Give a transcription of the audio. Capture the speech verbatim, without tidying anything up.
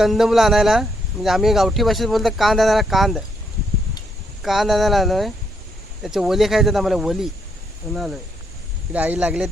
कंदमुलं आणायला, म्हणजे आम्ही गावठी भाषेत बोलतो कांद आणायला, कांद कांद आणायला आलो आहे. त्याचे वली खायचे आम्हाला, वली म्हणून आलो आहे. इकडे आई लागले.